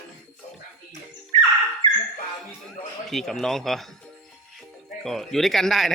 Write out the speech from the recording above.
พี่กับน้องเขา ก็อยู่ด้วยกันได้นะ